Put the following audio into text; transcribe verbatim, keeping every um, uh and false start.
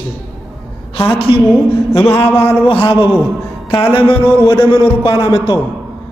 ሐኪሙ እምኀበ አልቦ ሀበቦ፣ ካለመኖር ወደ መኖር እኮ አላመጣውም።